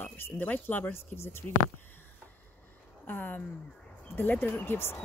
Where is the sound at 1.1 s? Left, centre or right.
Left.